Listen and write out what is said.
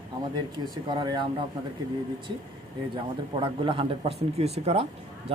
আমাদের কিউসি করার আমরা আপনাদেরকে দিয়ে দিচ্ছি। এই যে আমাদের প্রোডাক্টগুলো 100% কিউসি করা।